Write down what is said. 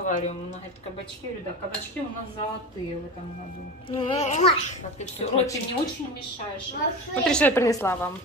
Она говорит, кабачки, я говорю, да, кабачки у нас золотые в этом году. Так, ты все, рот, ты мне очень мешаешь. Смотри, что я принесла вам.